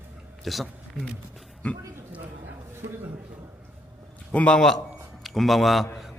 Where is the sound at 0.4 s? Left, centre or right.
Centre.